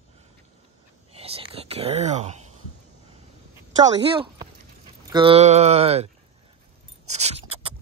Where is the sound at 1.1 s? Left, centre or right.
Centre.